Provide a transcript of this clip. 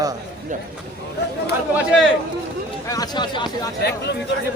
আর কেউ আছে? হ্যাঁ, আছে আছে আছে আছে।